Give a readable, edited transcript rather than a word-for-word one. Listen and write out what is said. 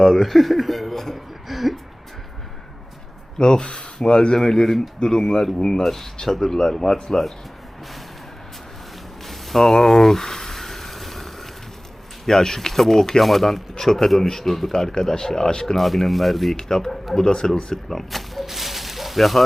Abi. Of, malzemelerin durumlar bunlar. Çadırlar, matlar. Of. Ya şu kitabı okuyamadan çöpe dönüştürdük arkadaş ya. Aşkın abinin verdiği kitap. Bu da sırılsıklam. Ve